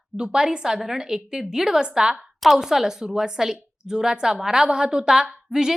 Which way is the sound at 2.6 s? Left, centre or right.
Centre.